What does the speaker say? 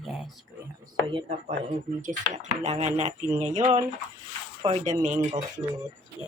Yes, Graham. So, yun na po ang ingredients na kailangan natin ngayon for the mango float. Yes.